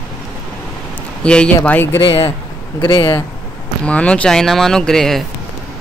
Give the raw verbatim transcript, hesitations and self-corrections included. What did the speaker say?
यही है भाई, ग्रे है, ग्रे है, मानो चाहे ना मानो ग्रे है।